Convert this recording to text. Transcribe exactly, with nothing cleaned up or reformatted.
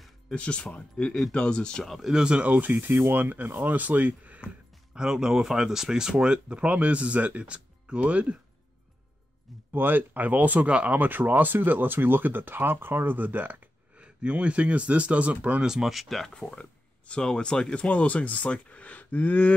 It's just fine. It, it does its job. It is an O T T one, and honestly, I don't know if I have the space for it. The problem is, is that it's good, but I've also got Amaterasu that lets me look at the top card of the deck. The only thing is this doesn't burn as much deck for it. So it's like, it's one of those things, it's like, eh,